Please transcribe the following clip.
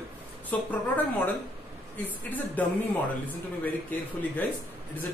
So prototype model is a dummy model. Listen to me very carefully, guys. It is a